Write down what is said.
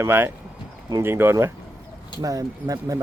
ไม้ มึงยิงโดนไหม ไม่ไม่ไม่